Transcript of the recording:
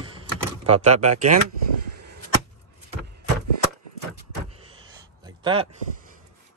Pop that back in. Like that.